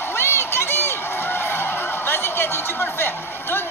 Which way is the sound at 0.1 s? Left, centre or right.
Left.